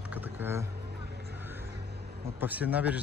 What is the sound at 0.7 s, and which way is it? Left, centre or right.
Vehicle, right.